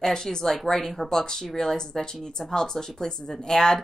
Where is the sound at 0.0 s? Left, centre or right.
Centre.